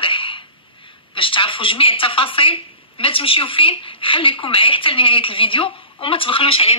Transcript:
باش تعرفوا جميع التفاصيل ما تمشيو فين، خليكم معايا حتى لنهاية الفيديو وما تبخلوش علينا.